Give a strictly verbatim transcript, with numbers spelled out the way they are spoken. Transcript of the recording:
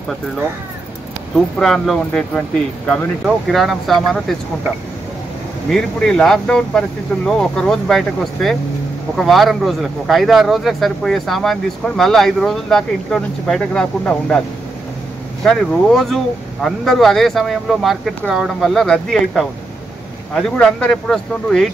ఆసుపత్రిలో తూప్రాన్లో ఉండేటువంటి కమ్యూనిటీలో కిరాణం సామాను తెచ్చుకుంటాం. మీరు ఇప్పుడు ఈ లాక్డౌన్ పరిస్థితుల్లో ఒక రోజు బయటకు వస్తే ఒక వారం రోజులకు, ఒక ఐదారు రోజులకు సరిపోయే సామాన్ తీసుకొని మళ్ళీ ఐదు రోజుల దాకా ఇంట్లో నుంచి బయటకు రాకుండా ఉండాలి. కానీ రోజు అందరూ అదే సమయంలో మార్కెట్కు రావడం వల్ల రద్దీ అవుతా ఉంది. అది కూడా అందరు ఎప్పుడు వస్తుండ్రు? ఎయిట్.